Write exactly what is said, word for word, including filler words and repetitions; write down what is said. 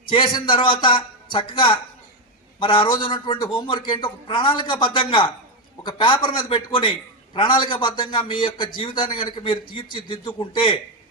చేసిన తర్వాత చక్కగా మరి ఆ రోజు ఉన్నటువంటి హోంవర్క్ ఏంటో ఒక ప్రణాళికాబద్ధంగా ఒక పేపర్ మీద పెట్టుకొని ప్రణాళికాబద్ధంగా మీ యొక్క జీవితాన్ని కనుక మీరు తీర్చిదిద్దుకుంటే.